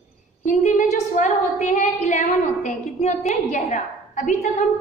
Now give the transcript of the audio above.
हिंदी में जो स्वर होते हैं 11 होते हैं। कितने होते हैं? 11। अभी तक हम